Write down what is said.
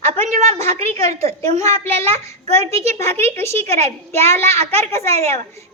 आपण जेव्हा भाकरी करतो तेव्हा आपल्याला कळते की भाकरी कशी करावी, त्याला आकार कसा द्यावा.